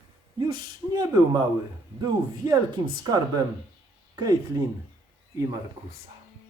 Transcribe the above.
Już nie był mały, był wielkim skarbem Caitlin i Markusa.